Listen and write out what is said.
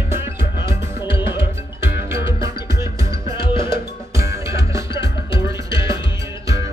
Before the market went sour, I got to strike 40 days.